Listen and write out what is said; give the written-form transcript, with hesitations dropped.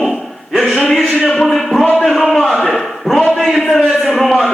Якщо рішення буде проти громади, проти інтересів громади.